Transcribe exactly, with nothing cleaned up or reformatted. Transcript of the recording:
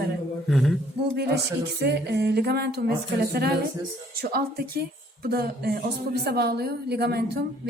Hı hı. Bu birleşik ikisi e, ligamentum vesicolaterale. Şu alttaki bu da e, os pubis'e bağlıyor. Ligamentum.